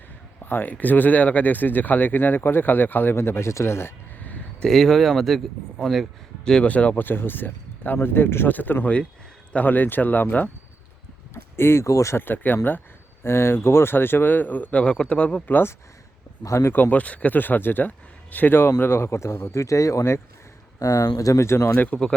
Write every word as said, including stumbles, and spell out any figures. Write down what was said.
আর কিছু কিছু এলাকায় দেখছি যে খালের কিনারে করে, খালে খালের মধ্যে ভেসে চলে যায়। তো এইভাবে আমাদের অনেক জৈব সার অপচয় হচ্ছে। তা আমরা যদি একটু সচেতন হই তাহলে ইনশাল্লাহ আমরা এই গোবর সারটাকে আমরা গোবর সার হিসেবে ব্যবহার করতে পারবো, plus vermi compost কেঁচো সার যেটা, সেটাও আমরা ব্যবহার করতে পারবো। দুইটাই অনেক জমির জন্য অনেক উপকার।